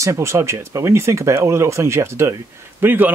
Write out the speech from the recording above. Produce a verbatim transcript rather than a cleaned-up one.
Simple subject, but when you think about all the little things you have to do, when you've got an